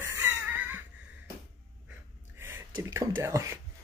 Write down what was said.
Timmy, come down.